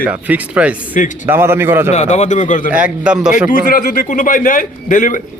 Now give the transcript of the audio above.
Fixed price? Fixed. দামাদামি করা যাবে না, দামাদামি করা যাবে না। একদম। দর্শক, দুই জোড়া যদি কোনো ভাই নেয়, ডেলিভারি।